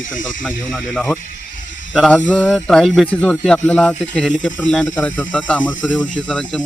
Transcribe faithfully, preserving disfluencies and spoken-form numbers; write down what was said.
संकल्पना घेऊन आलेलो आहोत. तर आज ट्रायल बेसिसवरती आपल्याला आज एक हेलिकॉप्टर लँड करायचं होतं, तर अमर सूर्यवंशी सरांच्या.